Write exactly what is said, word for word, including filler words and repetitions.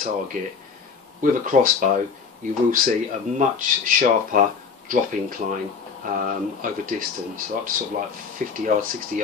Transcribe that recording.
Target. With a crossbow, you will see a much sharper drop incline um, over distance, so up to sort of like fifty yards, sixty.